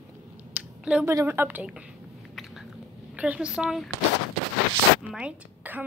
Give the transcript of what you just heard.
A little bit of an update. Christmas song might come.